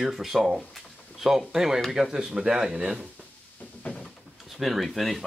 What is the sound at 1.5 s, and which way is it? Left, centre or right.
Speech, centre.